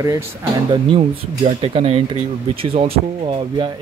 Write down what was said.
Rates and the news, we are taken an entry, which is also we are.